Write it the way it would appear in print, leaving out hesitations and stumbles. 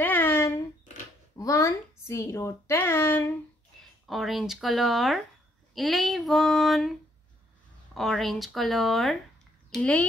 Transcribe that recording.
10, 1 0 10. Orange color 11. Orange color 11.